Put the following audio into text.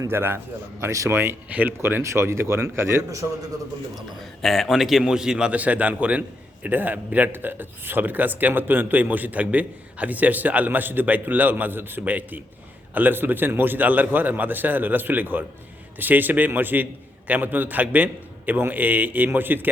যারা অনেক সময় হেল্প করেন, সহযোগিতা করেন কাজের। সহযোগিতা করলে ভালো হয়। অনেকে মসজিদ মাদ্রাসায় দান করেন, এটা বিরাট সবের কাজ। কিয়ামত পর্যন্ত এই মসজিদ থাকবে। হাদিসে আসছে আল মসজিদ বাইতুল্লাহ আল মাসজিদ বাইতি। আল্লাহ রসুল বলছেন মসজিদ আল্লাহর ঘর আর মাদ্রাসা হলো রাসূলের ঘর। তো সেই হিসেবে মসজিদ কিয়ামত পর্যন্ত থাকবে এবং এই মসজিদ।